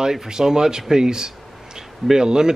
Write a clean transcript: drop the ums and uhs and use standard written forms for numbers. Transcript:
For so much a piece. Be a limited.